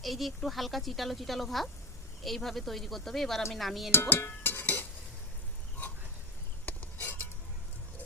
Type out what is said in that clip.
এই যে একটু হালকা চিটালো চিটালো ভাব, এইভাবে তৈরি করতে হবে। এবার আমি নামিয়ে নেব।